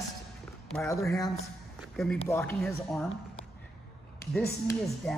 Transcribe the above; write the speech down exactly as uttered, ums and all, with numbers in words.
My other hand's gonna be blocking his arm. This knee is down.